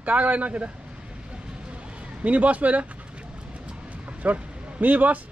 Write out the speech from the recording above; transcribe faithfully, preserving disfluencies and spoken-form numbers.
कागलाई नखेदा। Mini bus पहिला, छोड, mini bus.